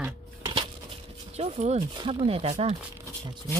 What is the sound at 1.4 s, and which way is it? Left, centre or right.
Speech, right.